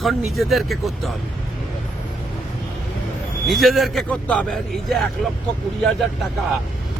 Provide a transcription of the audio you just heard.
এখন নিজেদেরকে করতে হবে, নিজেদেরকে করতে হবে। আর এই যে 1,20,000 টাকা।